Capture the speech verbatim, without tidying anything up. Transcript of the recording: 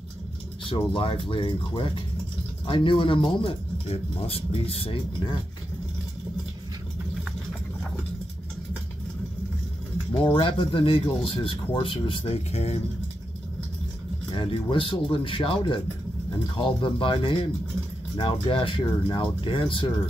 So lively and quick, I knew in a moment it must be Saint Nick. More rapid than eagles his coursers they came, and he whistled and shouted and called them by name. Now Dasher, now Dancer,